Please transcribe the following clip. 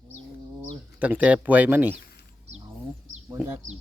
โอ้ย ตั้งแต่ป่วยมานี่ เอาบ่จัก